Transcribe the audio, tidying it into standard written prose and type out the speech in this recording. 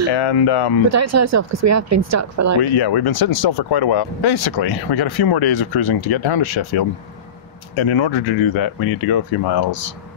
And but don't tell us off because we have been stuck for like... We've been sitting still for quite a while. Basically, we got a few more days of cruising to get down to Sheffield. And in order to do that, we need to go a few miles.